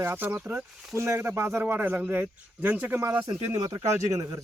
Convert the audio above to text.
आता मात्र पुन्हा एकदा बाजार वाढायला लागले आहेत. ज्यांच्याकडे माल असेल त्यांनी मात्र काळजी घेणं गरजेचं.